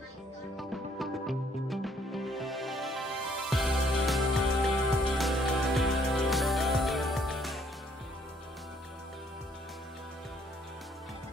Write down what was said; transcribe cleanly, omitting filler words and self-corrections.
(no speech)